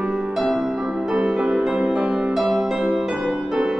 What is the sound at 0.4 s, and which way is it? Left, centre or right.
Music, centre.